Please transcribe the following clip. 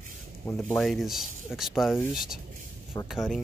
When the blade is exposed for cutting.